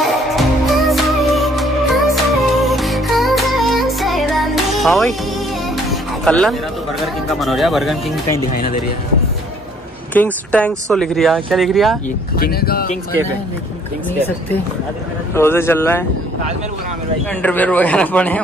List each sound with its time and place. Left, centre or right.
0.0 s music: centre
7.2 s speech: centre
10.1 s speech: centre
12.4 s speech: left
15.3 s a man's voice: centre
17.4 s speech: centre